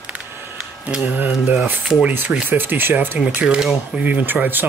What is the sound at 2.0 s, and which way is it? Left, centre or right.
Speech, right.